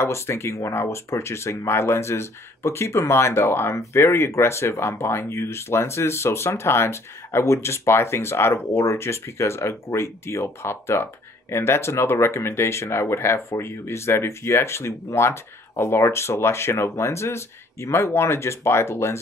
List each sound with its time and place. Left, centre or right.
0.0 s speech: left